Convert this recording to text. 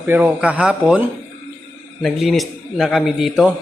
Pero kahapon, naglinis na kami dito.